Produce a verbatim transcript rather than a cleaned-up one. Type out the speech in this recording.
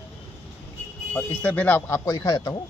और इससे पहले आप, आपको दिखा देता हूँ।